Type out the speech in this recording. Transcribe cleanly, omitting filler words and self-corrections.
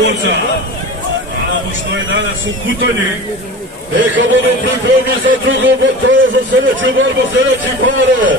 Borca. Hvala mu što je danas u Kutonji. Neka budu pripremni za drugu, to je za sljedeću borbu, sljedeći pare.